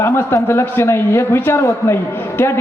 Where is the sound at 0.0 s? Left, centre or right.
Left.